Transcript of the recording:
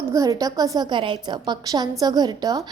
घरटं कसं करायचं, पक्ष्यांचं घरटं.